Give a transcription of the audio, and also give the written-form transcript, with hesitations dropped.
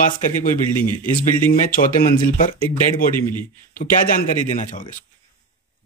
पास करके कोई बिल्डिंग है, इस बिल्डिंग में चौथे मंजिल पर एक डेड बॉडी मिली, तो क्या जानकारी देना चाहोगे इसको?